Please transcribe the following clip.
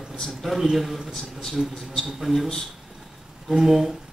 Presentarlo y ya la presentación de los demás compañeros como.